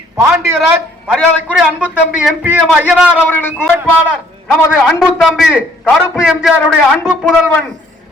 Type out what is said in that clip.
பாண்டியராஜ், மரியாதைக்குரிய அன்பு தம்பி MPM Ayyanar அவர்களுக்கு வேட்பாளர் நமது அன்பு தம்பி கருப்பு எம்ஜிஆருடைய அன்பு புதல்வன்.